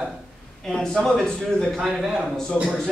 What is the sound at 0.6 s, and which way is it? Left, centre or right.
Speech, centre.